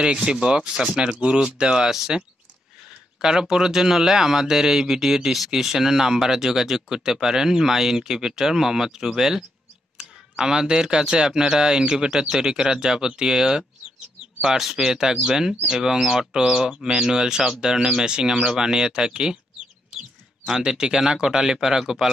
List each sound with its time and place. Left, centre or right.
0.0 s speech: right